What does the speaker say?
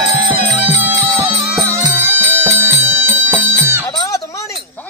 அடா துமானி.